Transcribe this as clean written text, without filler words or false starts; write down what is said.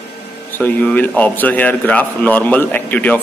So you will observe here graph normal activity of.